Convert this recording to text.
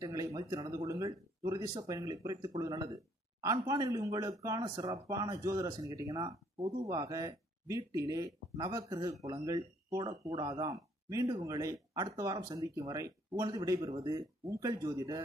திட்டங்களை மதித்து நடந்து கொள்ளுங்கள். துரதிர்ஷ்ட பயணங்களை குறைத்துக் கொள்வது நல்லது. அன்பானவர்களே, உங்களுக்கான சிறப்பான ஜோதிடரசன் கேட்டீங்கன்னா, பொதுவாக வீட்டிலே நவக்கிரக குலங்கள் போடக்கூடாதாம். மீண்டும் உங்களை அடுத்த வாரம் சந்திக்கும் வரை உங்களது விடைபெறுவது உங்கள் ஜோதிடர்.